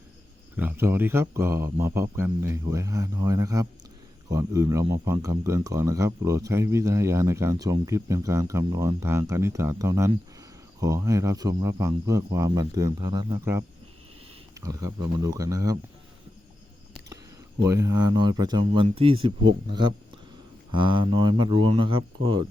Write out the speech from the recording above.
ครับสวัสดีครับก็มาพบกันในหวยฮานอยนะครับ ก่อนอื่นเรามาฟังคำเตือนก่อนนะครับโปรดใช้วิจารณญาณในการชมคลิปเป็นการคำนวณทางคณิตศาสตร์เท่านั้น ขอให้รับชมรับฟังเพื่อความบันเทิงเท่านั้นนะครับ เอาละครับเรามาดูกันนะครับ หวยฮานอยประจำวันที่ 16 นะครับ ฮานอยมัดรวมนะครับ ก็